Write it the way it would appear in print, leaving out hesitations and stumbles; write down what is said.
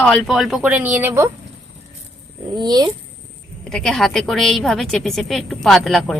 অল্প অল্প করে নিয়ে নেব, নিয়ে এটাকে হাতে করে এইভাবে চেপে চেপে একটু পাতলা করে।